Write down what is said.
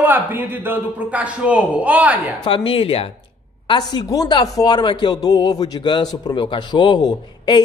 Abrindo e dando pro cachorro. Olha! Família, a segunda forma que eu dou ovo de ganso pro meu cachorro é